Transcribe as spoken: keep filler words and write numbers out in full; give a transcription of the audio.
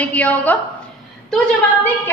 किया होगा। तो जब आपने